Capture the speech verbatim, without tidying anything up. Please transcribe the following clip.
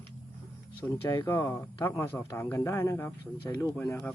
สนใจก็ทักมาสอบถามกันได้นะครับ สนใจลูกไว้นะครับ